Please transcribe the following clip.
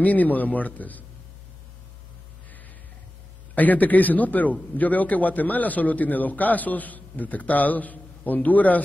Mínimo de muertes. Hay gente que dice, no, pero yo veo que Guatemala solo tiene 2 casos detectados, Honduras.